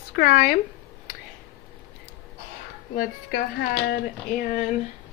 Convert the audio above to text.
Scribe. Let's go ahead and